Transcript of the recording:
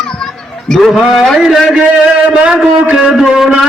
দোহাই লাগে মাগো কেঁদো না।